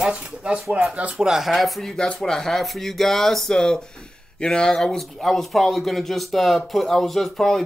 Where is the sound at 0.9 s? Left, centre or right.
Right.